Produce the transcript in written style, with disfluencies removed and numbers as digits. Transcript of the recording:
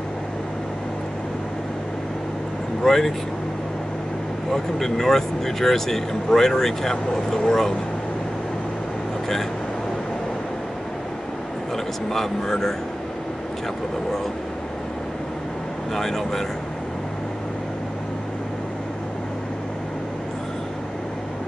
Embroidery. Welcome to North New Jersey, embroidery capital of the world. Okay. I thought it was mob murder capital of the world. Now I know better.